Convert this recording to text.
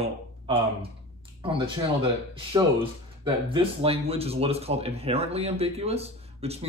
On the channel that shows that this language is what is called inherently ambiguous, which means